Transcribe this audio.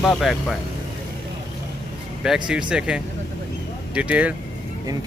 Back point, back seat से देखें detail. इनकी।